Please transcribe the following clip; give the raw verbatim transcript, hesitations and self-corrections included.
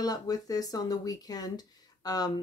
Up with this on the weekend. Um,